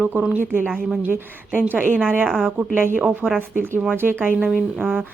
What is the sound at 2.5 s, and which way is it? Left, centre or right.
Speech, right.